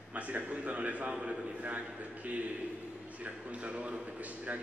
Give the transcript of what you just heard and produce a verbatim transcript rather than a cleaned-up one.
Ma si raccontano le favole con i draghi perché si racconta loro che questi draghi.